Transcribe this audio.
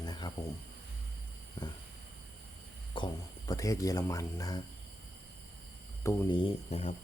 นะครับผม ของประเทศเยอรมันนะฮะ ตู้นี้นะครับ